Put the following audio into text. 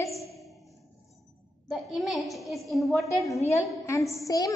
The image is inverted, real and same.